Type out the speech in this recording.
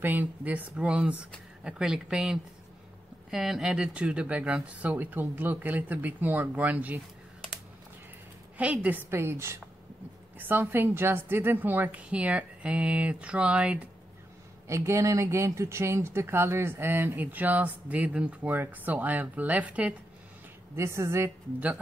Paint, this bronze acrylic paint, and add it to the background so it will look a little bit more grungy. Hate this page. Something just didn't work here. I tried again and again to change the colors and it just didn't work, so I have left it. This is it.